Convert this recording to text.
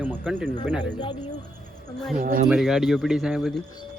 Continue બના રહેજો. અમારી ગાડીઓ પડી છે અહીંયા બધી.